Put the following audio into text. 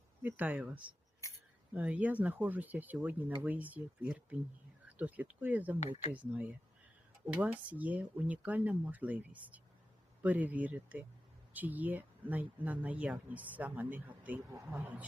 Вітаю вас! Я знаходжуся сьогодні на виїзді в Ірпінь. Хто слідкує за мною, той знає. У вас є унікальна можливість перевірити, чи є на наявність саме негативу магічного.